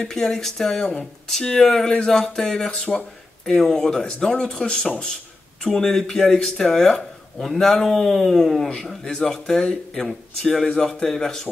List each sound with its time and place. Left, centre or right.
0.0 s speech: centre